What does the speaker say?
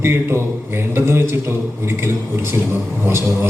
ട്ടോ വേണ്ടെന്ന് വെച്ചിട്ടോ ഒരിക്കലും ഒരു സിനിമ മോശമാവാ.